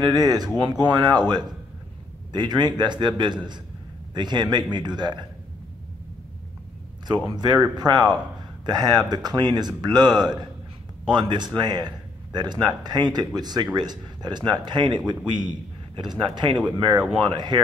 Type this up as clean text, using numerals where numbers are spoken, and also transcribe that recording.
It is who I'm going out with. They drink, that's their business. They can't make me do that. So I'm very proud to have the cleanest blood on this land that is not tainted with cigarettes, that is not tainted with weed, that is not tainted with marijuana,